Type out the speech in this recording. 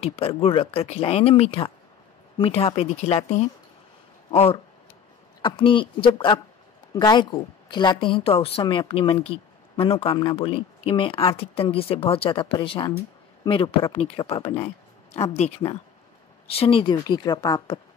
पर गुड़ रखकर खिलाएं, यानी मीठा मीठा आप यदि खिलाते हैं और अपनी जब आप गाय को खिलाते हैं तो उस समय अपनी मन की मनोकामना बोलें कि मैं आर्थिक तंगी से बहुत ज़्यादा परेशान हूँ, मेरे ऊपर अपनी कृपा बनाएं। आप देखना शनिदेव की कृपा आप पर।